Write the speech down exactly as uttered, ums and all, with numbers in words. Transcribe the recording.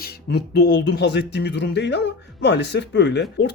Mutlu olduğum, haz ettiğim bir durum değil ama maalesef böyle.